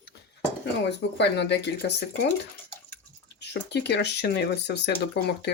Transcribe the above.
Ну, ось буквально декілька секунд, щоб тільки розчинилося все, допомогти.